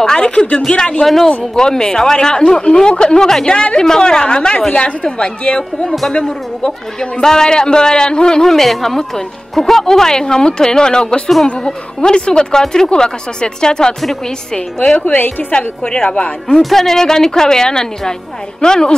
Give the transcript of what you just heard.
Ariko ibyo mbwira ni Ubwo ni ubugome. Sawa, reka Ntugagire umutima Ndabikora. nk'uwa Mutoni. Amazi yasutse, mva ngiye kuba umugome muri uru rugo ku buryo mwese. Mbabarira, ntumere nka Mutoni, kuko ubaye nka Mutoni noneho ubwo se urumva ubundi si ubwo twaba turi kubaka sosiyete cyangwa twaba turi kuyisenya? Wowe kubera iki se abikorera abana? Mutoni rega niko yabaye yananiranye none.